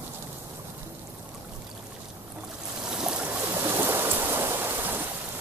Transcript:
(no speech)